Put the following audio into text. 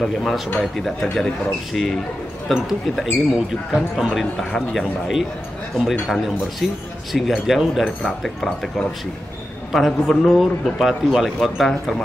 Bagaimana supaya tidak terjadi korupsi? Tentu kita ingin mewujudkan pemerintahan yang baik, pemerintahan yang bersih, sehingga jauh dari praktek-praktek korupsi. Para gubernur, bupati, wali kota, termasuk